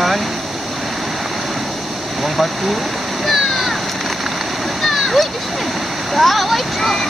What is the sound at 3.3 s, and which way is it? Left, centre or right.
Splash, centre.